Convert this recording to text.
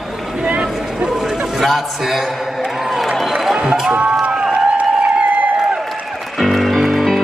Grazie.